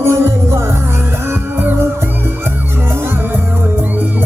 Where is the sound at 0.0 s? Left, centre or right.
Right.